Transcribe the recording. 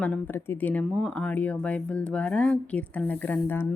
మనం ప్రతిదినము audio Bible ద్వారా కీర్తనల గ్రంథాలను.